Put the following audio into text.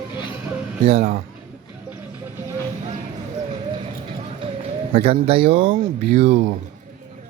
Yan o. Maganda yung view.